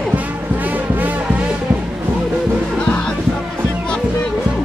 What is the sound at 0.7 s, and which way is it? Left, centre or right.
Music, right.